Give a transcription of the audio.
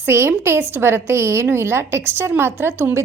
Same taste ಬರುತ್ತೆ, ಏನೂ ಇಲ್ಲ. ಟೆಕ್ಸ್ಚರ್ ಮಾತ್ರ ತುಂಬಿದ.